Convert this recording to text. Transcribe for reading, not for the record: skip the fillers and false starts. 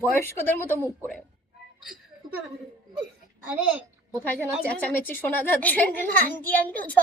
বয়স্কদের মতো মুখ করে। আরে কোথায় যেন চেঁচামেচি শোনা যাচ্ছে। Aunty uncle.